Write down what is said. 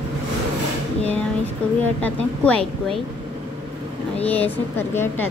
ये हम इसको भी हटाते हैं क्वाइट क्वाइट, और ये ऐसे करके हटाते।